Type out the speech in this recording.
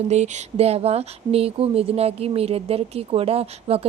దేవా, నీకు మిథునాకి మీరిద్దరికీ కూడా ఒక.